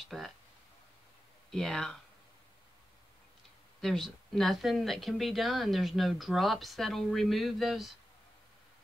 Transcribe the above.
But yeah, there's nothing that can be done. There's no drops that'll remove those.